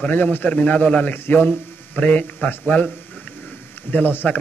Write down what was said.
Con ello hemos terminado la lección pre-pascual de los sacramentos.